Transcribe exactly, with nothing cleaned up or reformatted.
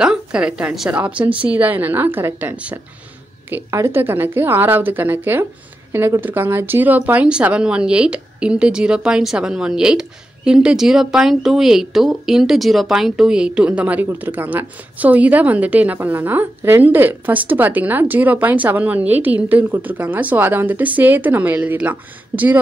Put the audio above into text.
தான் correct answer. Option C தான் என்னென்னா correct answer. Okay, அடுத்த கணக்கு ஆறாவது கணக்கு என்ன கொடுத்துருக்காங்க? Zero point seven one eight into zero point seven one eight into zero point two eight two into zero point two eight two இந்த மாதிரி கொடுத்துருக்காங்க. ஸோ இதை வந்துட்டு என்ன பண்ணலாம்னா ரெண்டு ஃபஸ்ட்டு பார்த்தீங்கன்னா zero point seven one eight இன்ட்டுன்னு கொடுத்துருக்காங்க. ஸோ அதை வந்துட்டு சேர்த்து நம்ம எழுதிடலாம். ஜீரோ.